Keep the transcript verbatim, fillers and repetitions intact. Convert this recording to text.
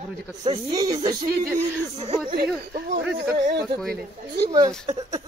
Вроде как соседи зашевелились. Вот, и вроде как успокоились. Дима. Вот.